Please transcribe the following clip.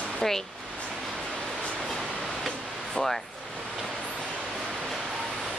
3, 4.